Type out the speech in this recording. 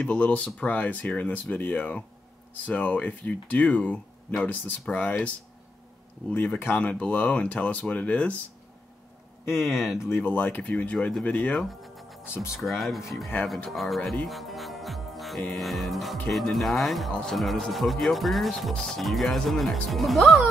A little surprise here in this video. So if you do notice the surprise, leave a comment below and tell us what it is. And leave a like if you enjoyed the video. Subscribe if you haven't already. And Caden and I, also known as the PokeOpeners, will see you guys in the next one. Bye-bye!